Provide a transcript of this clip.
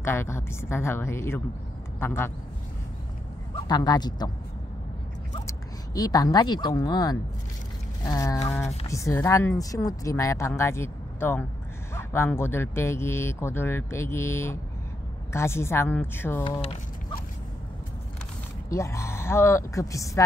색깔과 비슷하다고 해요. 이름 방가지똥. 이 방가지똥은 비슷한 식물들이 많아요. 방가지똥, 왕고들빼기, 고들빼기, 가시상추, 여러 그 비슷한.